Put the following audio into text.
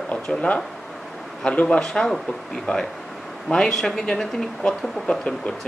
অচলা ভালোবাসা ও ভক্তি হয়। মায়ের সঙ্গে যেন তিনি কথোপকথন করছেন।